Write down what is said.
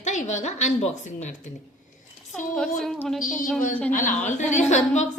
ಇವಾಗ ಅನ್ಬಾಕ್ಸಿಂಗ್ ಮಾಡ್ತೀನಿ. ಸೊ ಅಲ್ಲ, ಆಲ್ರೆಡಿ ಅನ್ಬಾಕ್ಸಿಂಗ್.